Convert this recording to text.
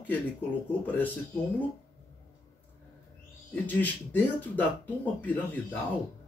Que ele colocou para esse túmulo e diz: dentro da tumba piramidal